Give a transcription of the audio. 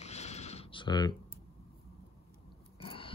So.